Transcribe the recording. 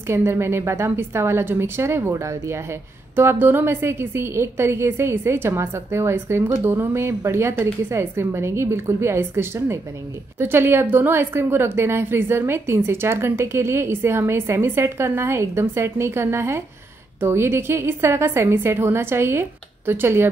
इसके अंदर मैंने बादाम पिस्ता वाला जो मिक्सचर है वो डाल दिया है। तो आप दोनों में से किसी एक तरीके से इसे जमा सकते हो आइसक्रीम को। दोनों में बढ़िया तरीके से आइसक्रीम बनेगी, बिल्कुल भी आइस क्रिस्टल नहीं बनेंगे। तो चलिए अब दोनों आइसक्रीम को रख देना है फ्रीज़र में 3 से 4 घंटे के लिए। इसे हमें सेमी सेट करना है, एकदम सेट नहीं करना है। तो ये देखिए इस तरह का सेमी सेट होना चाहिए। तो चलिए।